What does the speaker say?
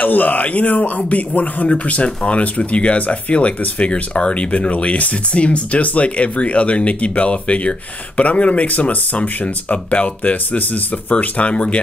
You know, I'll be 100% honest with you guys. I feel like this figure's already been released. It seems just like every other Nikki Bella figure, but I'm going to make some assumptions about this. This is the first time we're getting